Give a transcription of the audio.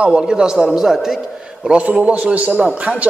Avvalgi darslarimizda aytdik, Rasululloh sollallohu alayhi vasallam qancha